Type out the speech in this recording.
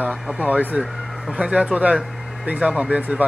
啊，不好意思，我们现在坐在冰箱旁边吃饭。